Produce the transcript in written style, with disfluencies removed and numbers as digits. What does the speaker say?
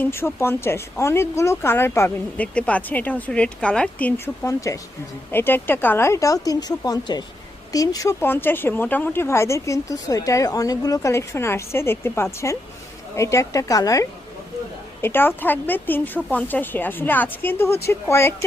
350। অনেকগুলো কালার পাবেন, দেখতে পাচ্ছেন। এটা হচ্ছে রেড কালার, 350। এটা একটা কালার, এটাও 350। 350-এ মোটামুটি ভাইদের কিন্তু সোয়েটারের অনেকগুলো কালেকশন আসছে, দেখতে পাচ্ছেন। এটা একটা কালার, এটাও থাকবে 350-এ। আসলে আজ কিন্তু হচ্ছে কয়েকটা।